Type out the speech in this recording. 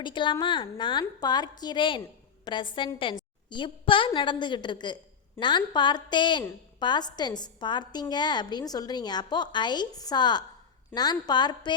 கண்டுபிடிக்கலாமா? நான் பார்க்கிறேன், present tense, இப்போ நடந்துக்கிட்டு இருக்கு. நான் பார்த்தேன், பாஸ்ட் டென்ஸ், பார்த்தீங்க அப்படின்னு சொல்கிறீங்க. அப்போது ஐ சா. நான் பார்ப்பேன்.